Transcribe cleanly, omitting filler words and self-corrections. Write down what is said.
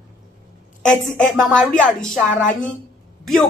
Ẹ máa rí àríṣà ara yín bí.